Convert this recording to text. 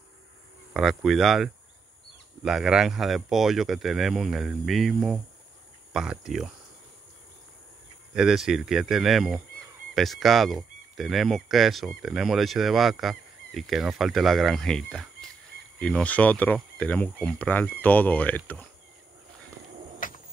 Para cuidar la granja de pollo que tenemos en el mismo patio. Es decir, que ya tenemos pescado, tenemos queso, tenemos leche de vaca y que no falte la granjita. Y nosotros tenemos que comprar todo esto.